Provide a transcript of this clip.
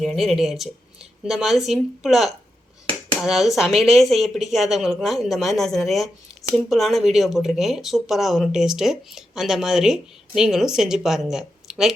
Biryani ready ஆயிடுச்சு. இந்த மாதிரி சிம்பிளாக, அதாவது சமையலே செய்ய பிடிக்காதவங்களுக்குலாம் இந்த மாதிரி நான் நிறையா சிம்பிளான வீடியோ போட்டிருக்கேன். சூப்பராக வரும் டேஸ்ட்டு. அந்த மாதிரி நீங்களும் செஞ்சு பாருங்கள். லைக்.